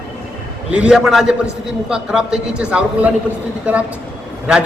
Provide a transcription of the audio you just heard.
લીલિયા પણ આજે પરિસ્થિતિ ખરાબ થઈ ગઈ છે, સાવરકુંડલાની પરિસ્થિતિ ખરાબ છે.